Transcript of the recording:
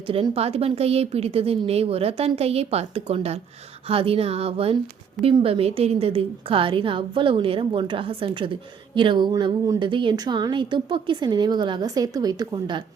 பார்த்திபன் கையை பிடித்தது நினைவுற தன் கையை பார்த்து கொண்டாள். அதில் அவன் பிம்பமே தெரிந்தது. காரில் அவ்வளவு நேரம் ஒன்றாக சென்றது, இரவு உணவு உண்டது என்று அனைத்தும் பொக்கிச நினைவுகளாக சேர்த்து வைத்து கொண்டாள்.